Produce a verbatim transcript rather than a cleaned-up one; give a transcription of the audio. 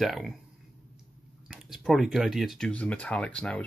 Down. It's probably a good idea to do the metallics now as